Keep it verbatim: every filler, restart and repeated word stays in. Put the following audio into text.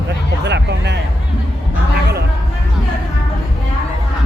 ผมสลับกล้องได้ ก็เหรอ เดินทางมาถึงแล้วนะคะ